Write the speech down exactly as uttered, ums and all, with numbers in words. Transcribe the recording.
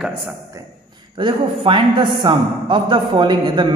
कर सकते हैं। तो देखो, find the sum of the following the।